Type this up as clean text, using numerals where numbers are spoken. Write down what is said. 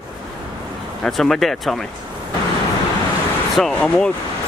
That's what my dad told me. So I'm